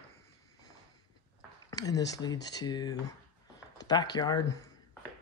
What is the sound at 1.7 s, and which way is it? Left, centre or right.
Speech, centre.